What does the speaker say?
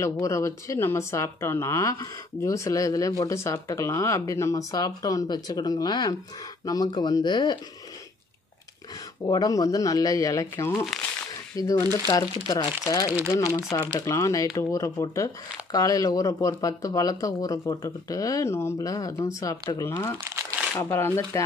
ஊற வச்சு நம்ம சாப்பிட்டோன்னா ஜூஸில் இதுலேயும் போட்டு சாப்பிட்டுக்கலாம். அப்படி நம்ம சாப்பிட்டோன்னு வச்சுக்கிடுங்களேன், நமக்கு வந்து உடம்பு வந்து நல்லா இளைக்கும். இது வந்து கருப்பு திராட்சை, இதுவும் நம்ம சாப்பிட்டுக்கலாம். நைட்டு ஊற போட்டு காலையில் ஊற ஒரு 10 பழத்தை ஊற போட்டுக்கிட்டு நோம்பில் அதுவும் சாப்பிட்டுக்கலாம். அப்புறம் வந்து.